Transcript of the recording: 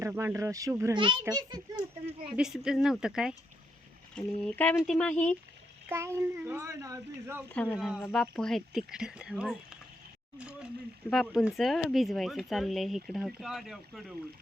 पांढरं शुभ्र नुसतं दिसतच नव्हतं काय. आणि काय म्हणते माही? काय नाही. थांबा थांबा, बापू आहेत तिकडं, थांबा. बापूंचं भिजवायचं चाललंय इकडं, हो का?